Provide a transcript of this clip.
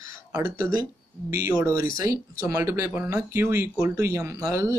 அடுத்தது பியோட வரிசை. ஸோ மல்டிப்ளை பண்ணோம்னா Q equal to M, அதாவது.